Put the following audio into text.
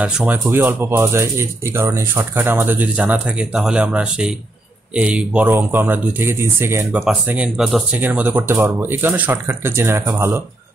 সময় খুবই অল্প পাওয়া যায়। এই কারণে শর্টকাট আমাদের যদি জানা থাকে তাহলে আমরা এই বড় অঙ্ক আমরা 2 থেকে 3 সেকেন্ড বা 5 সেকেন্ড বা 10 সেকেন্ডের মধ্যে করতে পারবো। এই কারণে শর্টকাটটা জেনে রাখা ভালো।